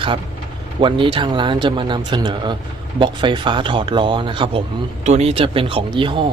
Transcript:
ครับ วันนี้ทางร้านจะมานำเสนอบล็อกไฟฟ้าถอดล้อนะครับผม ตัวนี้จะเป็นของยี่ห้อ